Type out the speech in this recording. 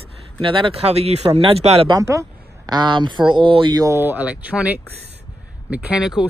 Now that'll cover you from nudge bar to bumper for all your electronics, mechanical